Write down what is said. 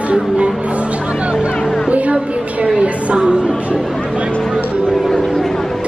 You next. We hope you carry a song with you.